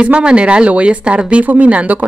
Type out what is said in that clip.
Misma manera lo voy a estar difuminando con